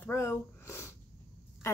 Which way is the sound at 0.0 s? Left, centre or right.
Centre.